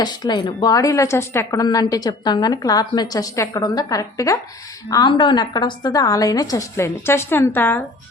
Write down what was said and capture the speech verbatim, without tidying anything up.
Chest line బాడీలో chest ఎక్కడుందంటే చెప్తాం కానీ క్లాత్ మీద చెస్ట్ ఎక్కడుందో కరెక్ట్గా ఆమ్ డౌన్ ఎక్కడ వస్తుందో ఆ లైనే chest line. Chest ఎంత?